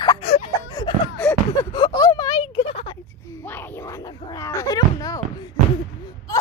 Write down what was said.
Oh my god! Why are you on the ground? I don't know.